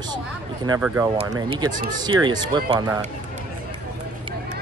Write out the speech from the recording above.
You can ever go on. Man, you get some serious whip on that.